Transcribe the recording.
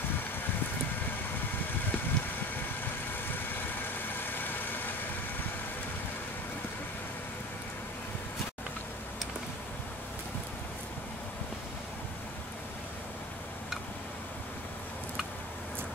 (no speech)